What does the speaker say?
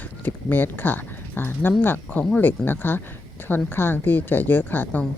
10 เมตรค่ะน้ำหนักของเหล็กนะคะค่อนข้างที่จะเยอะค่ะต้อง